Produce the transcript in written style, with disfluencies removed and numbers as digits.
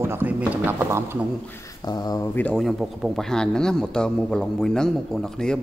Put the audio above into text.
នអរគ្នាមានចំណាប់អារម្មណ៍ក្នុងវីដេអូខ្ញុំកំពុងបង្ហាញហ្នឹង ម៉ូទ័រមួលប្រឡងមួយហ្នឹងបងប្អូនអរគ្នា។